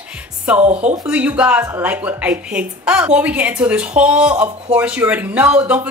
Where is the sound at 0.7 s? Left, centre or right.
Right.